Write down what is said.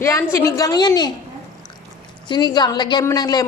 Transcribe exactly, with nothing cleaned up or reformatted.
Yan, sinigang yan eh. Sinigang, lagyan mo ng lemon.